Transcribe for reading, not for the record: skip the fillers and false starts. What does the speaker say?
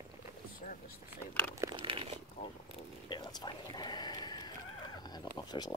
Service disabled. Emergency calls only. Yeah, that's fine. I don't know if there's a lot.